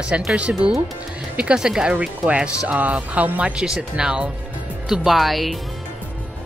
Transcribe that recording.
Center Cebu because I got a request of how much is it now to buy.